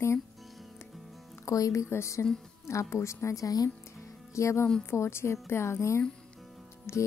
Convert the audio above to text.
हैं, कोई भी क्वेश्चन आप पूछना चाहें। ये अब हम फोर्थ शेप पे आ गए हैं। ये।